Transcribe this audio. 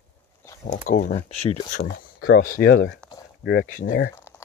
Walk over and shoot it from across the other direction there.